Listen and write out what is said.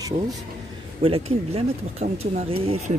Chose، ولكن بلا ما تبقاو نتوما غير في.